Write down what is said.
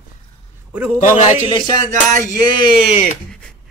अरे हो गया भाई। कॉन्ग्रेचुलेशन ये।